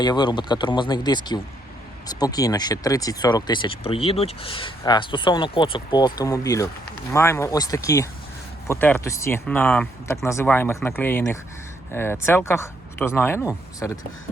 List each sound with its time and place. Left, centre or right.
0.0 s speech: centre